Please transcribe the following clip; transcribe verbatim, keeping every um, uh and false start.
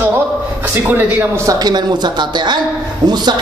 الشروط خص يكون لدينا مستقيما متقاطعا ومستقيما.